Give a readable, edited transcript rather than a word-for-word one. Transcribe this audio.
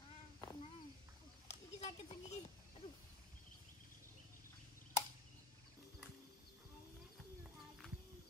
Nah, iki sakit sing iki. Aduh.